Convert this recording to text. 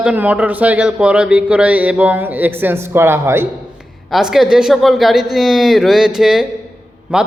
Motorcycle ক্রয় বিক্রয় এবং এক্সচেঞ্জ করা হয়। আজকে যে সকল গাড়িতে রয়েছে।